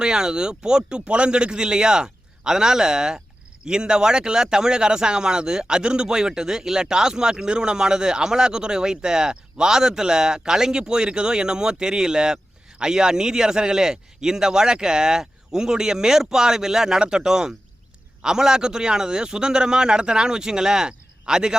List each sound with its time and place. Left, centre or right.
0.0 s speech: centre